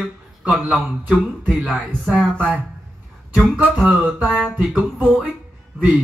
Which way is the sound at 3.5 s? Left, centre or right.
Centre.